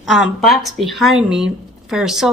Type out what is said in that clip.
box behind me for so